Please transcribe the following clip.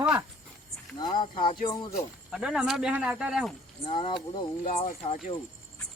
ના, થાચ્યો હું તો. અડો ને, હમણાં બેહન આવતા રહું. ના ના, પૂરો ઊંઘ આવે, થાચ્યો હું.